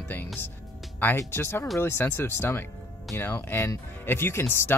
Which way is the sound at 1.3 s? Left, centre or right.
Left.